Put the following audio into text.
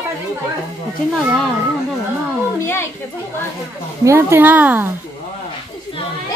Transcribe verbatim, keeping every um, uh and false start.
Chứ nào là, nó là nó. Miếng thế ha.